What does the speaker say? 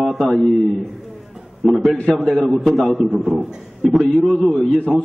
తర్వాత ఈ మన బెల్ట్ షాప్ దగ్గర కూర్చొని తాగుతుంటుంటారు. ఇప్పుడు ఈరోజు ఈ సంవత్సరం.